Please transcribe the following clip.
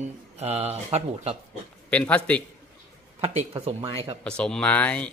พลาสวูดครับ เป็นพลาสติก พลาสติกผสมไม้ครับ ผสมไม้